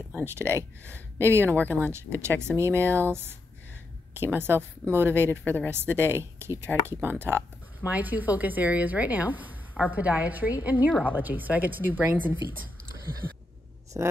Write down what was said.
Lunch today. Maybe even a working lunch. Could check some emails, keep myself motivated for the rest of the day. Try to keep on top. My two focus areas right now are podiatry and neurology. So I get to do brains and feet. So